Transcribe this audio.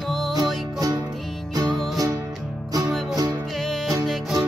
Soy como un niño con nuevo juguete, con